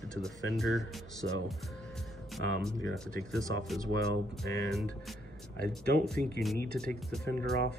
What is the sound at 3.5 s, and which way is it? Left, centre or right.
Speech, right.